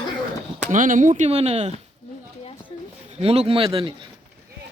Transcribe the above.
नाही नाही, मोठी म्हण मुलुक मैदानी.